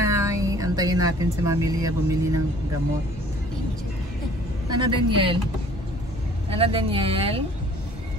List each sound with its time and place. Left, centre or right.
0.0 s speech: centre
4.6 s speech: centre
6.5 s speech: centre